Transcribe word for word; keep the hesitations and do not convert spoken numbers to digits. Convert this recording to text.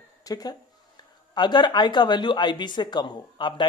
ठीक है। अगर आई का वैल्यू आई बी से कम हो, आप।